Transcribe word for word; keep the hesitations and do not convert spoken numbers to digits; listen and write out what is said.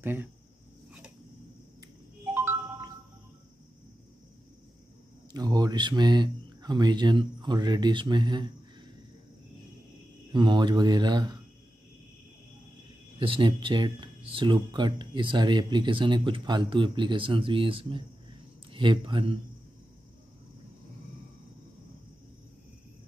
हैं। और इसमें अमेजन और रेडिस में है, मौज वगैरह, Snapchat, slope cut, ये सारे एप्लीकेशन है। कुछ फालतू एप्लीकेशंस भी हैं इसमें, हे फन।